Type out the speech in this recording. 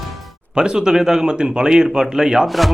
பரிசுத்த வேதாகமத்தின் பழைய ஏற்பாட்டில் யாத்திராகமம்.